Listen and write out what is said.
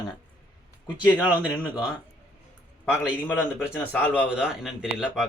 குச்சி இருக்கனால வந்து நின்றுக்கும். பார்க்கல, இதுக்கு மேலே அந்த பிரச்சனை சால்வ் ஆகுதா என்னன்னு தெரியல. பார்க்க.